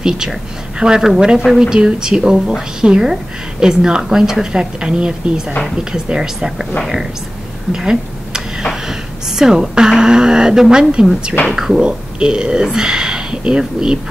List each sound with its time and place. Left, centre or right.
0.0 s a woman's voice: centre
7.7 s a sound: centre
8.8 s a woman's voice: centre
11.8 s speech: centre